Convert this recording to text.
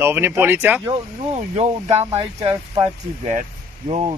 Au venit poliția? Eu nu, eu dam aici spații verzi. Eu.